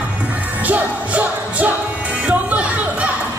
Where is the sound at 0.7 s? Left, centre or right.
Right.